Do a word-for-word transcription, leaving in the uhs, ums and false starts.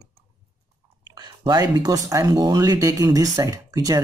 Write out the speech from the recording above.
Why? Because I am only taking this side which I